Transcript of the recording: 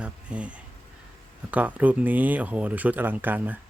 ครับนี่ แล้วก็รูปนี้โอ้โหดูชุดอลังการไหม